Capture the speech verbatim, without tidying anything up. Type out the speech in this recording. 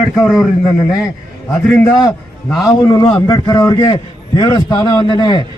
ಅಂಬೇಡ್ಕರ್ ಅವರಿಂದನೇ. ಅದರಿಂದ ನಾವು ಅಂಬೇಡ್ಕರ್ ಅವ್ರಿಗೆ ದೇವರ ಸ್ಥಾನವನ್ನೇ.